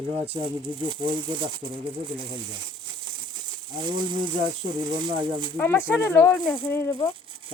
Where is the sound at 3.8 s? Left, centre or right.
Centre.